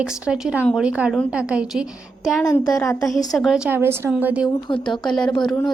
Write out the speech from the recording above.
एक्स्ट्राची रांगोळी काढून टाकायची. त्यानंतर आता हे सगळं ज्यावेळेस रंग देऊन होतं, कलर भरून.